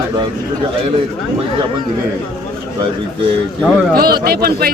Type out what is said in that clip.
तुमचे जे आलेले पैसे आपण दिले सोयाबीनचे. हो, ते पण.